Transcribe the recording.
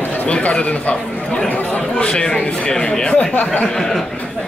We'll cut it in half. Sharing is caring, yeah?